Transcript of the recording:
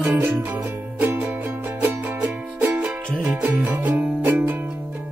Country roads, take me home.